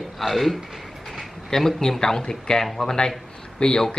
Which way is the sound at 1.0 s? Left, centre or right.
Centre.